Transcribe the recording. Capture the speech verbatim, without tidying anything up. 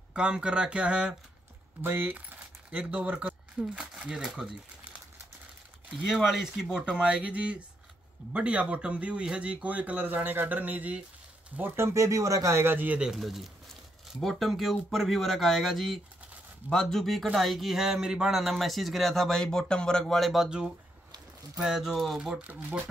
काम कर रखा है भाई, एक दो वर्कर। ये देखो जी, ये वाली इसकी बॉटम आएगी जी, बढ़िया बॉटम दी हुई है जी, कोई कलर जाने का डर नहीं जी। बॉटम पे भी वर्क आएगा जी, ये देख लो जी, बॉटम के ऊपर भी वर्क आएगा जी। बाजू भी कढ़ाई की है। मेरी बाणा ने मैसेज कराया था भाई बॉटम वर्क वाले बाजू पे जो बॉट, बॉटम।